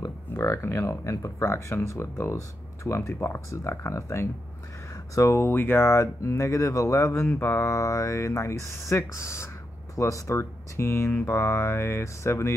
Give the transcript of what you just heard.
Where I can, input fractions with those two empty boxes, that kind of thing. So we got negative 11 by 96 plus 13 by 70.